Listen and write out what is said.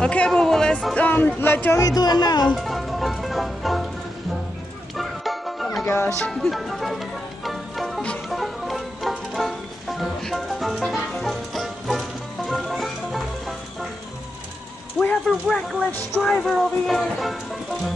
Okay, boo boo, let's let Joey do it now. Oh my gosh. We have a reckless driver over here.